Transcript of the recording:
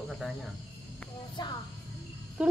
Katanya. Tuh.